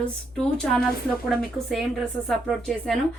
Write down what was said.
2 ఛానల్స్లో కూడా మీకు same dresses upload చేశాను.